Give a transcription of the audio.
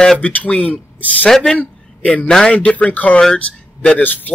Have between 7 and 9 different cards that is